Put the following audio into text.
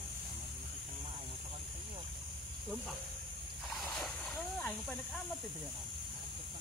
Sama jeung si mah aing masuk kali ieu. Lempang. Eh, aing pendek amat itu ya kan.